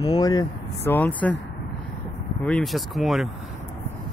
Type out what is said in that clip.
Море, солнце. Выйдем сейчас к морю.